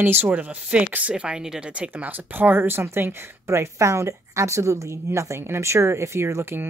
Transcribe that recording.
Any sort of a fix, if I needed to take the mouse apart or something, but I found absolutely nothing. And I'm sure if you're looking